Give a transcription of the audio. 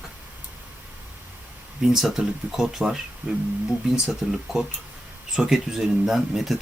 1000 satırlık bir kod var ve bu 1000 satırlık kod soket üzerinden.